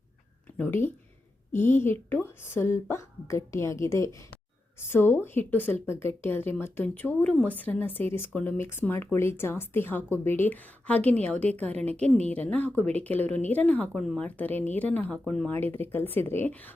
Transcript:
ನೋಡಿ, ಈ ಹಿಟ್ಟು ಸ್ವಲ್ಪ ಗಟ್ಟಿಯಾಗಿದೆ. ಸೊ ಹಿಟ್ಟು ಸ್ವಲ್ಪ ಗಟ್ಟಿಯಾದರೆ ಮತ್ತೊಂಚೂರು ಮೊಸರನ್ನು ಸೇರಿಸ್ಕೊಂಡು ಮಿಕ್ಸ್ ಮಾಡ್ಕೊಳ್ಳಿ. ಜಾಸ್ತಿ ಹಾಕೋಬೇಡಿ. ಹಾಗೆಯೇ ಯಾವುದೇ ಕಾರಣಕ್ಕೆ ನೀರನ್ನು ಹಾಕೋಬೇಡಿ. ಕೆಲವರು ನೀರನ್ನು ಹಾಕೊಂಡು ಮಾಡ್ತಾರೆ. ನೀರನ್ನು ಹಾಕೊಂಡು ಮಾಡಿದರೆ, ಕಲಸಿದ್ರೆ.